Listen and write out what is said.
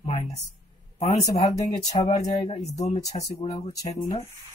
Minus 5 से भाग देंगे 6 बार जाएगा, इस 2 में 6 से गुणा होगा 6 दूना।